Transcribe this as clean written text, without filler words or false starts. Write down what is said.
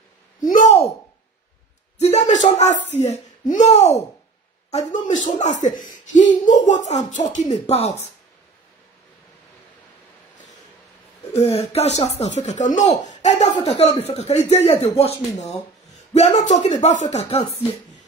No. Did I mention last year? No. I did not mention last year. He know what I'm talking about. Cash out na fake account. No, either fake account or be fake account. He dey here, they watch me now. We are not talking about fake accounts here.